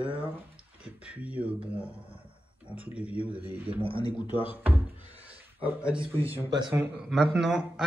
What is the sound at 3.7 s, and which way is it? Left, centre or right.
Speech, centre.